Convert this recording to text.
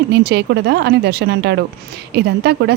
నేను చేయకూడదా అని దర్శన్ అంటాడు. ఇదంతా కూడా.